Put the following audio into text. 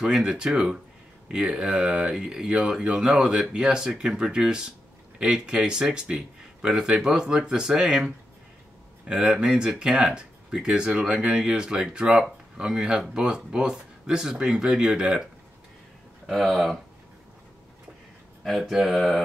Between the two, you'll know that yes, it can produce 8K 60, but if they both look the same, that means it can't, because I'm going to use like drop. I'm going to have both. This is being videoed at.